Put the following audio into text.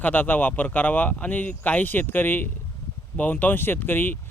खताचा वापर करावा. आणि काही शेतकरी, बहुतांश शेतकरी.